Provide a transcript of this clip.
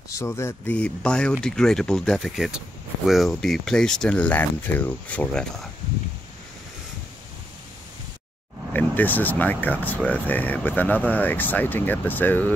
So that the biodegradable defecate will be placed in landfill forever. And this is Mike Coxworthy with another exciting episode